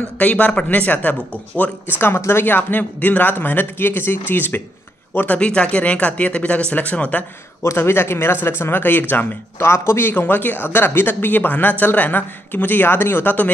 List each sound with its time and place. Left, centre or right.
0.2 s speech: left
2.0 s a man's voice: left
2.4 s a man's voice: left
5.4 s speech: left
7.7 s a man's voice: left
9.6 s a man's voice: left